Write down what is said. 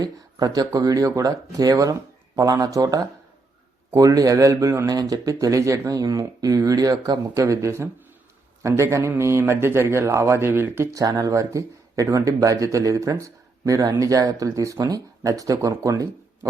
ప్రతి ఒక్క వీడియో కూడా కేవలం ఫలానా చోట కోళ్ళు అవైలబుల్ ఉన్నాయని చెప్పి తెలియజేయడమే ఈ వీడియో యొక్క ముఖ్య ఉద్దేశం. అంతేకాని మీ మధ్య జరిగే లావాదేవీలకి ఛానల్ వారికి ఎటువంటి బాధ్యత లేదు ఫ్రెండ్స్. మీరు అన్ని జాగ్రత్తలు తీసుకొని నచ్చితే కొనుక్కోండి.